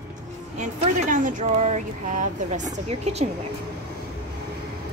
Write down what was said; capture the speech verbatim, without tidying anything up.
And further down the drawer, you have the rest of your kitchenware.